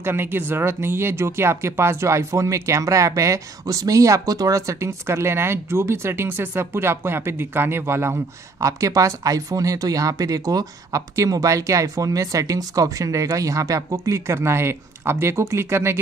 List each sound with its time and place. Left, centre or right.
0.0 s speech: right